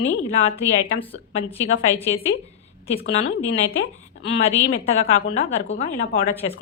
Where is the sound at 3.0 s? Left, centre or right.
Left.